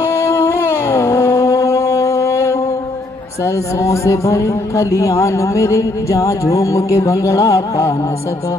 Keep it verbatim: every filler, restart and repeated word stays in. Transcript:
सरसों से भरे खलियान मेरे, जहाँ झूम के भंगड़ा पा न सका।